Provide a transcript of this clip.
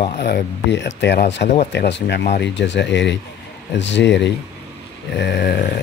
بالطراز، هذا هو الطراز المعماري الجزائري الزيري.